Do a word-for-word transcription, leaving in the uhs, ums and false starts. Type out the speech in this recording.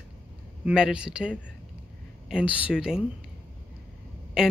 Meditative and soothing.